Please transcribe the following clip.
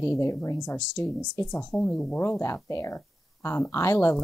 That it brings our students. It's a whole new world out there. I love